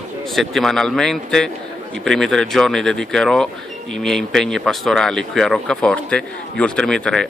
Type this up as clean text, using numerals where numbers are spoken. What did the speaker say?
Settimanalmente i primi 3 giorni dedicherò i miei impegni pastorali qui a Roccaforte, gli ultimi 3